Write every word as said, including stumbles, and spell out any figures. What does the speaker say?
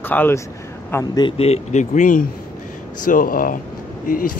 Colors, um, they, they, they're green. So uh, it, it's